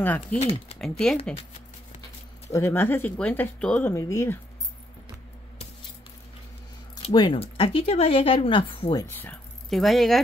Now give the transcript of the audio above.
Aquí, ¿me entiendes? Los de más de 50 es todo mi vida. Bueno, aquí te va a llegar una fuerza. Te va a llegar.